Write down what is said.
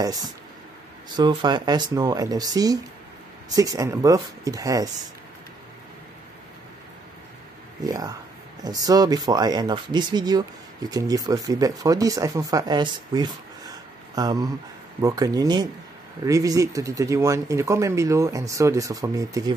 5S. So 5S no NFC, 6 and above it has. Yeah. And so before I end off this video, you can give a feedback for this iPhone 5S with broken unit, revisit 2021 in the comment below. And so this is for me. Thank you.